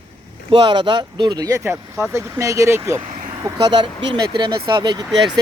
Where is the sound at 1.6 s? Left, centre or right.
Right.